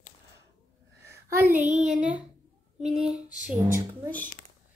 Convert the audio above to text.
Halley'in yeni mini şey çıkmış.